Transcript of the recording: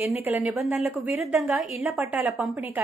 ఎన్నికల నిబంధనలకు విరుద్ధంగా ఇళ్ల పట్టాల పంపిణీ.